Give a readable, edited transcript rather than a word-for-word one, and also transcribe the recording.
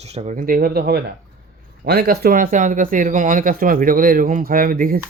চেষ্টা করে, কিন্তু এইভাবে তো হবে না। অনেক কাস্টমার আছে আমাদের কাছে এরকম, অনেক কাস্টমার ভিডিও করে এরকমভাবে আমি দেখেছি।